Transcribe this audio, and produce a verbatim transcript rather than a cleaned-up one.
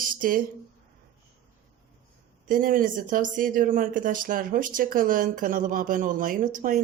Pişti. Denemenizi tavsiye ediyorum arkadaşlar. Hoşça kalın. Kanalıma abone olmayı unutmayın.